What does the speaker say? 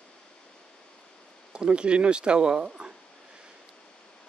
この霧の下は。